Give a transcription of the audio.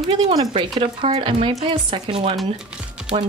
I really want to break it apart. I might buy a second one one